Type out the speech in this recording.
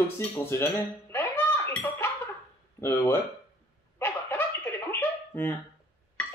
Toxique, on sait jamais. Mais non, ils sont tendres. Ouais. Bon, bah ça va, tu peux les manger. Hmm.